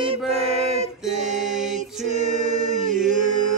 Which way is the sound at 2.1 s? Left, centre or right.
Right.